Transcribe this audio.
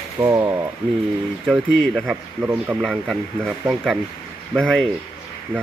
ก็มีเจ้าหน้าที่นะครับระดมกำลังกันนะครับ ป้องกันไม่ให้ นะ